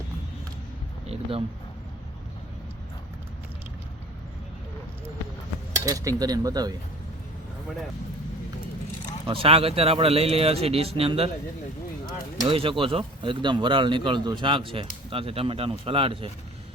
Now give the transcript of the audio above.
એકદમ ટેસ્ટિંગ કરીને બતાવીએ. શાક અત્યારે આપણે લઈ લઈએ છીએ ડીશની અંદર. જોઈ શકો છો, એકદમ વરાળ નીકળતું શાક છે, સાથે ટમેટાનું સલાડ છે.